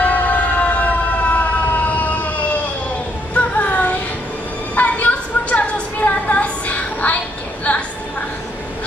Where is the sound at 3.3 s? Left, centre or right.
Left.